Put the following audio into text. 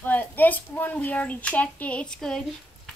But this one, we already checked it. It's good.